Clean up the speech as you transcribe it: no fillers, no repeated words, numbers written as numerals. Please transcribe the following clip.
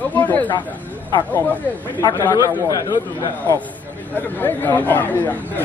Nduka Akoma, Akaraka one of Ọhịa.